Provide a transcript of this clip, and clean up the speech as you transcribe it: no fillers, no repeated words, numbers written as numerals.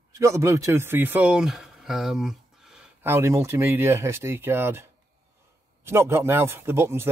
It's got the Bluetooth for your phone, Audi multimedia, SD card. It's not got nav, the button's